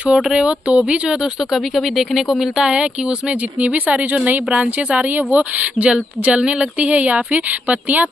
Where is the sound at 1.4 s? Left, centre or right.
Centre; by 4.2 s right.